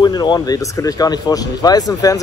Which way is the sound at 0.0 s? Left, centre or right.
Centre.